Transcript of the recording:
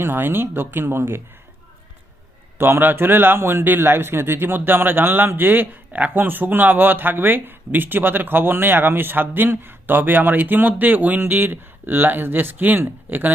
হয়নি দক্ষিণবঙ্গে। তো আমরা চলে এলাম উইন্ডির লাইভ স্ক্রিনে। তো ইতিমধ্যে আমরা জানলাম যে এখন শুকনো আবহাওয়া থাকবে, বৃষ্টিপাতের খবর নেই আগামী 7 দিন। তবে আমরা ইতিমধ্যে উইন্ডির যে স্ক্রিন এখানে।